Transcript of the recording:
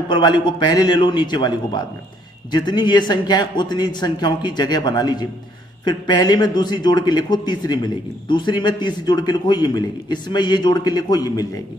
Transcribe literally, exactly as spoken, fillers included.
ऊपर वाली को पहले ले लो, नीचे वाली को बाद में। जितनी ये संख्या है उतनी संख्याओं की जगह बना लीजिए। फिर पहले में दूसरी जोड़ के लिखो, तीसरी मिलेगी, दूसरी में तीसरी जोड़ के लिखो ये मिलेगी, इसमें ये जोड़ के लिखो ये मिल जाएगी।